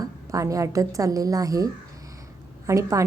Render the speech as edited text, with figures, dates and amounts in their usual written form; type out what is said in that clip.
पाणी आटत चाललेलं आहे आणि पाणी.